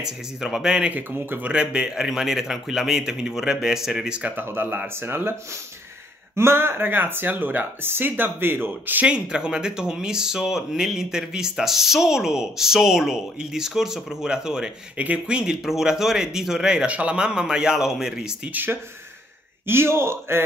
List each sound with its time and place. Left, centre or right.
0.0 s speech: centre
0.9 s speech: right
1.5 s speech: centre
4.2 s speech: right
6.3 s speech: right
9.0 s speech: centre
15.6 s speech: centre
18.5 s speech: right